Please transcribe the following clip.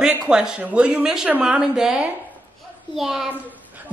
Big question. Will you miss your mom and dad? Yeah.